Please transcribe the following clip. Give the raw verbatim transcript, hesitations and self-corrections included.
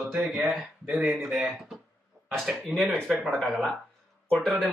ಜೊತೆಗೆ ಬೇರೆ ಏನಿದೆ ಅಷ್ಟೇ, ಇನ್ನೇನು ಎಕ್ಸ್ಪೆಕ್ಟ್ ಮಾಡೋಕ್ಕಾಗಲ್ಲ. ಕೊಟ್ಟಿರೋದೇ.